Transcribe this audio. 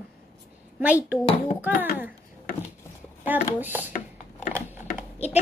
May tuyo ka. Tapos,